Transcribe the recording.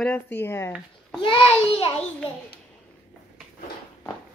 What else do you have? Yeah.